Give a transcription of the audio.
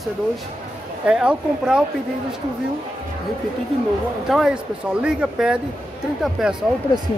C2. Ao comprar o pedido, tu viu? Repetir de novo. Então é isso, pessoal. Liga, pede 30 peças. Olha o precinho.